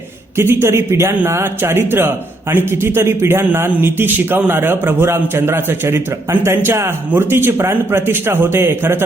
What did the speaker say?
कितीतरी पिढ्यांना चारित्र्य आणि कितीतरी पिढ्यांना नीती शिकवणारं प्रभू रामचंद्राचं चरित्र आणि त्यांच्या मूर्तीची प्राणप्रतिष्ठा होते. खरं तर.